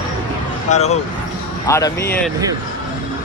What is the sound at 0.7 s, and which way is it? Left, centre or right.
Speech, centre.